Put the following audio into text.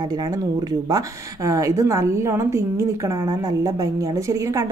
പ്ലാന്റിനാണ് 100 രൂപ. ഇത് നല്ലോണം തിങ്ങി നിൽക്കണ കാണാൻ നല്ല ഭംഗിയാണ്. ശരിക്കും കണ്ട.